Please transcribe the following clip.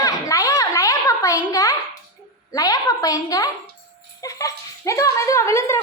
லயா லயா பாப்பா எங்க? லயா பாப்பா எங்க? மெதுவா மெதுவா விழுந்துற.